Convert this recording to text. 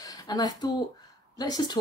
And I thought, let's just talk.